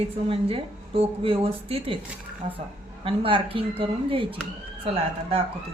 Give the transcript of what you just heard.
म्हणजे टोक व्यवस्थित येतो असा, आणि मार्किंग करून घ्यायची. चला आता दाखवते.